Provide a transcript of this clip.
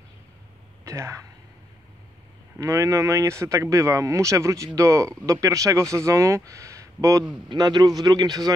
Tak. No i niestety tak bywa. Muszę wrócić do pierwszego sezonu, bo w drugim sezonie.